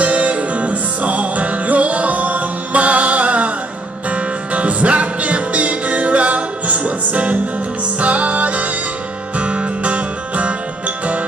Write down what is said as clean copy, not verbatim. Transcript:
What's on your mind? 'Cause I can't figure out just what's inside.